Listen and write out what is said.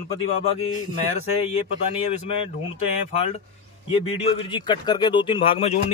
गणपति बाबा की मेहर से ये पता नहीं अब इसमें ढूंढते हैं फॉल्ट। ये वीडियो वीर जी कट करके 2-3 भाग में जोड़नी।